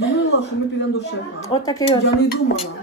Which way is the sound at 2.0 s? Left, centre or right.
Left.